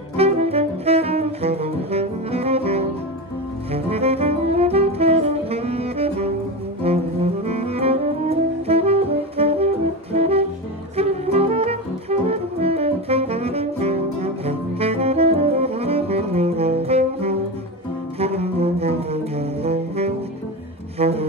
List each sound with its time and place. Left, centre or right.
0.1 s saxophone: centre
6.8 s double bass: centre
7.4 s saxophone: centre
10.1 s music: centre
18.2 s saxophone: centre
21.0 s music: centre